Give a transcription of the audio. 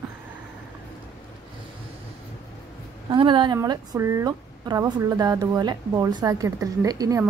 അങ്ങനെ ഇതാ നമ്മൾ ഫുള്ളും റവ ഫുള്ള് ഇതാ അതുപോലെ ബോൾസാക്കി എടുത്തിട്ടുണ്ട്. ഇനി നമ്മൾ